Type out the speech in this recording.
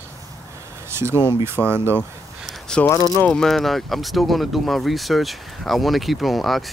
She's gonna be fine though. So I don't know, man. I'm still gonna do my research. I want to keep her on oxy.